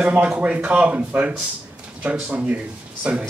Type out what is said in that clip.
Microwave carbon, folks. The joke's on you, so they